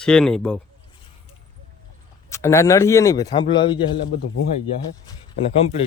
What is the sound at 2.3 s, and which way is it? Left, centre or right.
Speech, centre.